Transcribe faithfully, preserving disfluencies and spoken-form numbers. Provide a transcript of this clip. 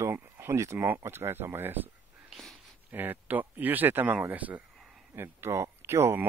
本日もお疲れ様です。えー、っと、有精卵です。えっと、今日も。